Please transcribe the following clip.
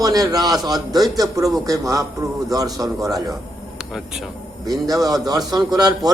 রাস অদ্বৈত প্রভুকে মহাপ্রভু দর্শন করালো। আচ্ছা। বৃন্দাবন দর্শন করার পর।